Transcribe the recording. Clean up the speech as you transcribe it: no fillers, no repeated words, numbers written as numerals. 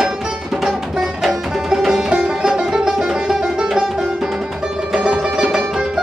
(no speech)